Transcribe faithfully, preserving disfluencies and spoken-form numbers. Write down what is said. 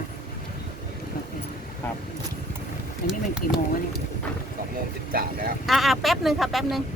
โอเค ครับ อันนี้มันกี่โมงแล้วเนี่ย สองโมงสิบสามแล้ว อ่าอ่าแป๊บหนึ่งค่ะแป๊บหนึ่ง